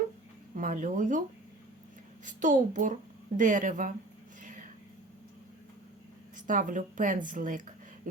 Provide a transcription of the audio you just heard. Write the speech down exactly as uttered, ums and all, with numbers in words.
Малюю стовбур дерева. Ставлю пензлик.